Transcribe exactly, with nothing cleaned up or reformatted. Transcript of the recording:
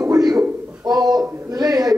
Ku xigo oo laleeyahay.